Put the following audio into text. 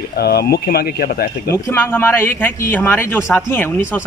मुख्य मांगे क्या बताया? मुख्य मांग हमारा एक है कि हमारे जो साथी हैं 1900।